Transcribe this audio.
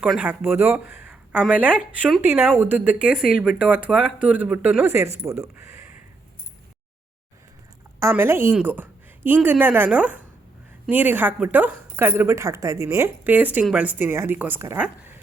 ಹಾಕ್ಬೋದು. ಆಮೇಲೆ ಶುಂಠಿನ ಉದ್ದುದ್ದಕ್ಕೆ ಸೀಳ್ಬಿಟ್ಟು ಅಥವಾ ತುರಿದ್ಬಿಟ್ಟು ಸೇರಿಸ್ಬೋದು. ಆಮೇಲೆ ಇಂಗನ್ನು ನಾನು ನೀರಿಗೆ ಹಾಕ್ಬಿಟ್ಟು ಕದ್ರಬಿಟ್ಟು ಹಾಕ್ತಾಯಿದ್ದೀನಿ. ಪೇಸ್ಟಿಂಗ್ ಬಳಸ್ತೀನಿ ಅದಕ್ಕೋಸ್ಕರ.